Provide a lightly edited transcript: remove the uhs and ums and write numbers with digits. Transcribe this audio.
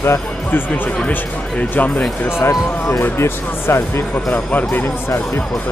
Da düzgün çekilmiş, canlı renklere sahip bir selfie fotoğraf var. Benim selfie fotoğrafım.